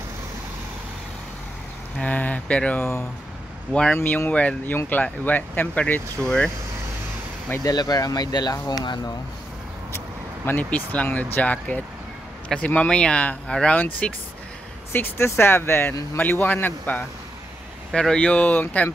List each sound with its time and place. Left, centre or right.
2.0 s speech: left
3.9 s speech: left
6.2 s speech: centre
7.6 s speech: left
9.9 s vehicle: left
10.6 s speech: left
13.7 s speech: left
16.2 s speech: left
17.9 s speech: centre